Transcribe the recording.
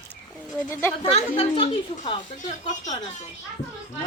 ওইটা দেখতে। ধান তাহলে চকি খাও, তাহলে তো কষ্ট হয় না তো।